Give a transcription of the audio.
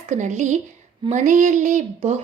ನಲ್ಲಿ ಮನೆಯಲ್ಲೇ ಬಹು.